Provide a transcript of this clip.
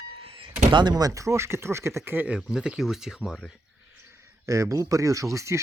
В даний момент трошки-трошки таке, не такі густі хмари. Був період, що густіше.